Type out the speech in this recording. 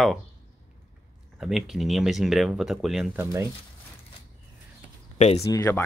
Ó. Tá bem pequenininha, mas em breve eu vou estar colhendo também. Pezinho de abacate.